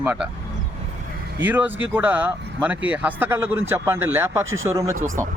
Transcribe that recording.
అన్నమాట. ఈ రోజుకి కూడా మనకి హస్తకళ గురించి చెప్పాలంటే లేపాక్షి షోరూంలో చూస్తాం.